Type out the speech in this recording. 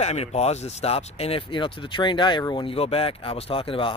I mean, it pauses, it stops. And if, you know, to the trained eye, everyone, you go back, I was talking about